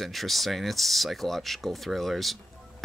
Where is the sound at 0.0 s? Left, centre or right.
Centre.